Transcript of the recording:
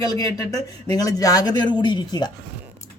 കേട്ടിട്ട് നിങ്ങൾ ജാഗ്രതയോട് കൂടി ഇരിക്കുക.